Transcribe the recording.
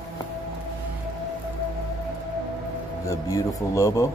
The beautiful Lobo.